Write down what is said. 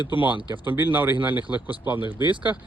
Туманки. Автомобіль на оригінальних легкосплавних дисках.